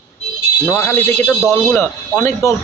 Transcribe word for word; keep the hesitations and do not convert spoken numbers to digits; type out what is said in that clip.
নোয়াখালী থেকে তো দলগুলো অনেক দল।